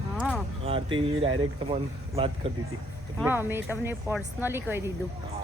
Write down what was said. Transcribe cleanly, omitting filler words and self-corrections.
હા. આરતી ડાયરેક્ટ તમને વાત કરી દીધી. હા, મેં તમને પર્સનલી કહી દીધું.